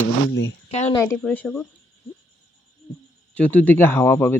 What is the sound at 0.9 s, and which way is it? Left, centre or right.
Speech, centre.